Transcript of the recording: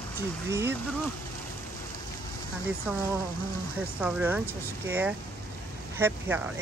De vidro. Ali são um restaurante, acho que é Happy Hour.